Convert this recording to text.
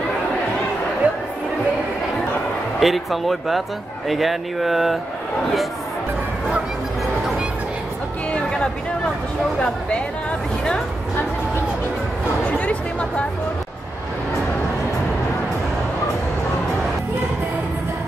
Veel plezier ermee. Erik van Looy buiten en jij een nieuwe... Yes. Oké, we gaan naar binnen, want de show gaat bijna beginnen. Junior is er helemaal klaar voor.